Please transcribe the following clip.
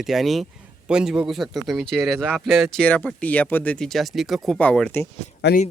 आणि पंच बघू शकता तुम्ही चेहऱ्याचा. आपल्याला चेहरापट्टी या पद्धतीची असली का खूप आवडते आणि.